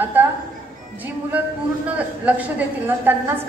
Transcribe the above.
आता जी मुलं पूर्ण लक्ष देतील ना त्यांनाच.